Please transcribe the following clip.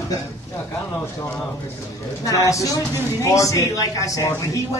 Chuck, I don't know what's going on with Christopher. Nah, as soon as, dude, in AC, like I said, when he went.